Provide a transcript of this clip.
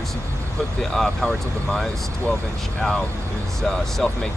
Put the Power Till Demise 12-inch out. It was self-made.